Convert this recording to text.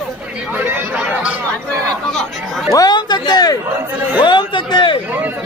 ஓம் சக்தி, ஓம் சக்தி.